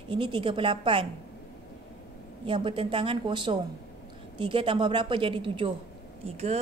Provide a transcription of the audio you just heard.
Ini 3/8. Yang bertentangan kosong. 3 tambah berapa jadi 7? 3.